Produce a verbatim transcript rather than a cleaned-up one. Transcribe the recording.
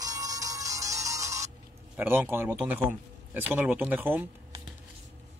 Perdón, con el botón de home. Es con el botón de home.